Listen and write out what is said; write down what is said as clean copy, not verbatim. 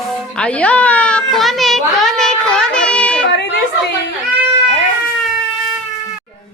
अयो, कोण आहे, कोण आहे, कोण आहे? परी दिसती.